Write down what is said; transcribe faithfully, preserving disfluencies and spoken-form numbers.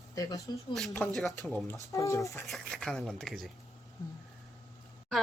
내가 순수한 스펀지 같은 거 없나? 스펀지로 싹싹싹 하는 건데, 그지? 응.